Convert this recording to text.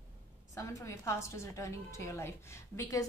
Someone from your past is returning to your life because